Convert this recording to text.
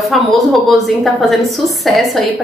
O famoso robozinho tá fazendo sucesso aí pra